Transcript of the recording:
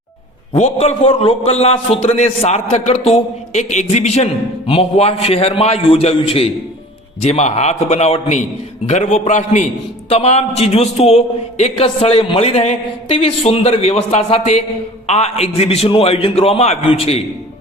Vocal for લોકલના સૂત્રને સાર્થક કરતું એક એક્ઝિબિશન મહુવા શહેરમાં યોજાયું છે, જેમાં હાથ બનાવટની, ઘર વપરાશની તમામ ચીજવસ્તુઓ એક જ સ્થળે મળી રહે તેવી સુંદર વ્યવસ્થા સાથે આ એક્ઝિબિશનનું આયોજન કરવામાં આવ્યું છે.